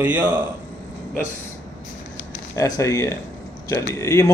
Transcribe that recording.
भैया, बस ऐसा ही है। चलिए ये।